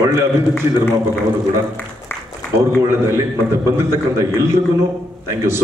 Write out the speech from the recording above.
ಒಳ್ಳೆ ಅಭಿರುಚಿ ನಿರ್ಮಾಪಕ ಅವರು ಕೂಡ, ಅವ್ರಿಗೂ ಒಳ್ಳೇದಾಗಲಿ. ಮತ್ತೆ ಬಂದಿರತಕ್ಕಂಥ ಎಲ್ರಿಗೂ thank you.